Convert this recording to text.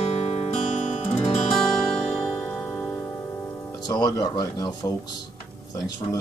That's all I got right now, folks. Thanks for listening.